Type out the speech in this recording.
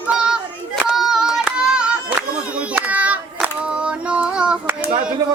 কোনো।